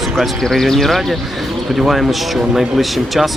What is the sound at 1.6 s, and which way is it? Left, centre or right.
Speech, centre.